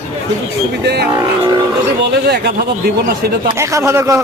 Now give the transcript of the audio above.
সুযোগ সুবিধা যদি বলে যে 1000 দিব না, সেটা তো 1000।